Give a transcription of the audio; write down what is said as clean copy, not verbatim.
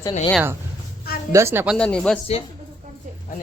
છે ને અહીંયા 10:15ની બસ છે. અને.